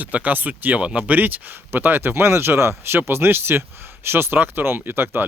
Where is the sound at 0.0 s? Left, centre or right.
Right.